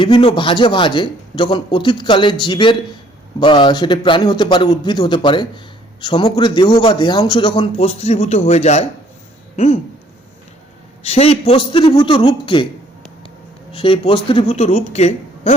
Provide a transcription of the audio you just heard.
বিভিন্ন ভাঁজে ভাঁজে যখন অতীতকালে জীবের বা সেটা প্রাণী হতে পারে, উদ্ভিদ হতে পারে, সমগ্র দেহ বা দেহাংশ যখন প্রস্তরীভূত হয়ে যায়, সেই প্রস্তরীভূত রূপকে।